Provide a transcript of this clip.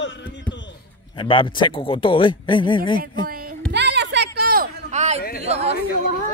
Va seco con todo, ve. Ve, ve, ve. ¡Dale, seco! Ay, Dios.